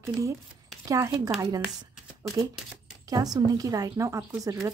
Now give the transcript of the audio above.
के लिए क्या है गाइडेंस, ओके, क्या सुनने की राइट now आपको ज़रूरत।